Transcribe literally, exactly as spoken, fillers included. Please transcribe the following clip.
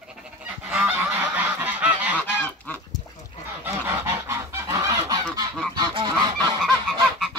(no speech)